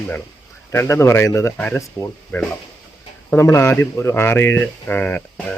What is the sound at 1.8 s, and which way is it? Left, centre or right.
Speech, left.